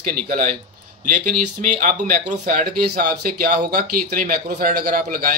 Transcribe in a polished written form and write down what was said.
के निकल आए। लेकिन इसमें अब माइक्रोफैराड के हिसाब से क्या होगा कि इतने माइक्रोफैराड अगर आप लगाएं।